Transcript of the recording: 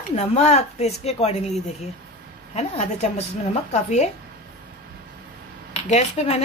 नमक टेस्ट के अकॉर्डिंगली, देखिए है ना, आधा चम्मच इसमें नमक काफ़ी है। गैस पे मैंने।